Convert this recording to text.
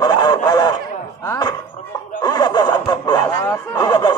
Pada Al-Falah 13-14, 13.